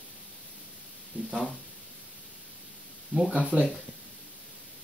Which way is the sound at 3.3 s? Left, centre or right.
Right.